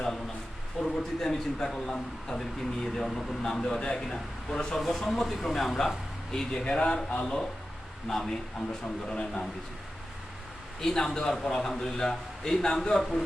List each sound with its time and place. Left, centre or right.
0.8 s a man's voice: centre
6.3 s speech: centre
10.8 s speech: centre